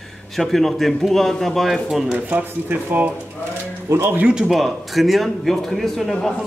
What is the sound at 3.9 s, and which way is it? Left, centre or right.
Speech, right.